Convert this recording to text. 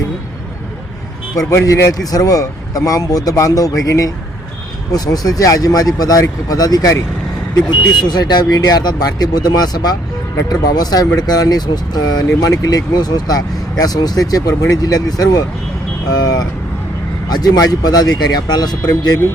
परभणी जिल्ह्यातील सर्व तमाम बौद्ध बांधव भगिनी व संस्थेचे आजी माजी पदाधिकारी, the Buddhist Society of India अर्थात भारतीय बौद्ध महासभा, डॉक्टर बाबासाहेब आंबेडकरांनी निर्माण केलेली एकमेव संस्था, या संस्थेचे परभणी जिल्ह्यातील सर्व आजी माजी पदाधिकारी, आपणाला सप्रेम जय भीम.